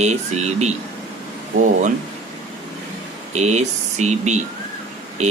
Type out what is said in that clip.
ACD, cone ACB.